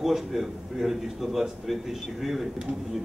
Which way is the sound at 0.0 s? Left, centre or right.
Centre.